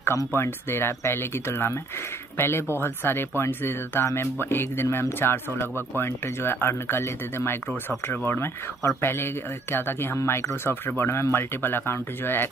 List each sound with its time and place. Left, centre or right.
0.0 s speech: left